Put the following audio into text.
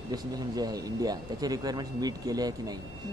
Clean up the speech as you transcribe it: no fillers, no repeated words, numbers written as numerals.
Destination जे आहे India, त्याचे रिक्वायरमेंट्स मीट केले आहे की नाही.